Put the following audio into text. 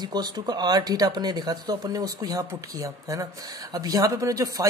Equals to का are theta अपन ने देखा था, तो अपन ने उसको यहाँ पुट किया है ना। अब यहाँ पे अपन ने जो फाई।